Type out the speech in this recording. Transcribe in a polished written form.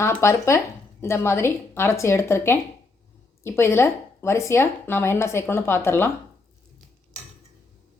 நான் பருப்பை இந்த மாதிரி அரைச்சி எடுத்திருக்கேன். இப்போ இதில் வரிசையாக நாம் என்ன சேர்க்கணும்னு பார்த்துடலாம்.